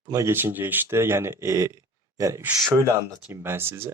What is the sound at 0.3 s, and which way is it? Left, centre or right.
Speech, right.